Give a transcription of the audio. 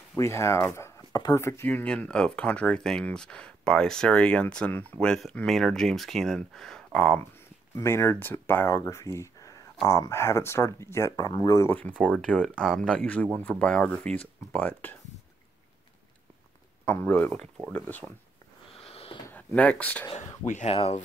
We have A Perfect Union of Contrary Things by Sarah Jensen with Maynard James Keenan. Maynard's biography. Haven't started yet, but I'm really looking forward to it. I'm not usually one for biographies, but I'm really looking forward to this one. Next, we have